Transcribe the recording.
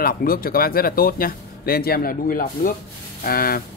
Lọc nước cho các bác rất là tốt nhá. Lên cho em là đuôi lọc nước.